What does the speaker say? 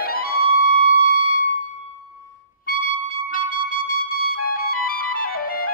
(no speech)